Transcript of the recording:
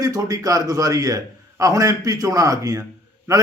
دی تہاڈی کارگزاری ہے۔ آ ہن ایم پی چوناں آ گئیاں۔ نالے۔